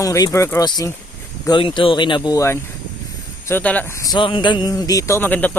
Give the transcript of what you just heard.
River crossing going to Kinabuan. So hanggang dito maganda pa.